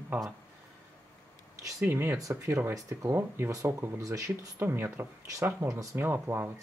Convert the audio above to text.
Часы имеют сапфировое стекло и высокую водозащиту 100 метров. В часах можно смело плавать.